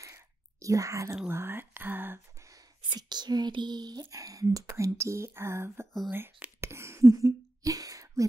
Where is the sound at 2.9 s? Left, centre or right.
Right.